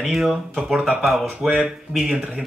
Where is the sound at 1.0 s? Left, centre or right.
Centre.